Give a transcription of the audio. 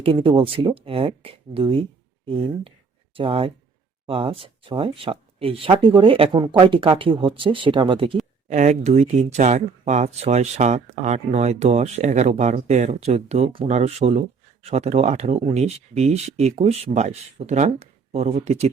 এঁকে নিতে বলছিল 1 2 3 4 5 6 7। এই 7টি করে এখন কয়টি কাঠি হচ্ছে সেটা আমরা দেখি। 1 2 3 4 5 6 7 8 9 10 11 12 13 14 15 16 17 18 19 20 21 22। সুতরাং পরবর্তী চিত্র।